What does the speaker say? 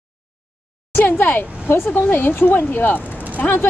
现在核四工程已经出问题了，然后。